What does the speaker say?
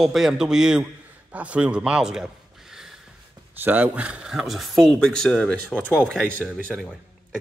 BMW about 300 miles ago. So that was a full big service, or 12K service anyway.